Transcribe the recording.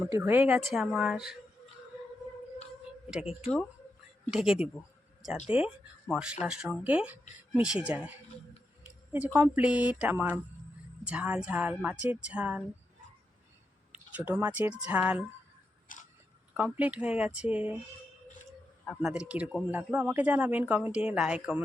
মোটামুটি হয়ে গেছে আমার। এটাকে একটু ঢেকে দিব যাতে মশলার সঙ্গে মিশে যায়। এই যে কমপ্লিট আমার ঝাল ঝাল মাছের ঝাল, ছোটো মাছের ঝাল কমপ্লিট হয়ে গেছে। আপনাদের কীরকম লাগলো আমাকে জানাবেন কমেন্টে, লাইক কমেন্ট।